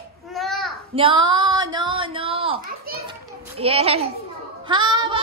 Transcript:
No. No, no, no. Yes. ها.